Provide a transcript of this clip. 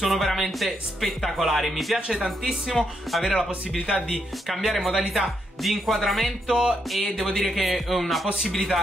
Sono veramente spettacolari, mi piace tantissimo avere la possibilità di cambiare modalità di inquadramento e devo dire che è una possibilità.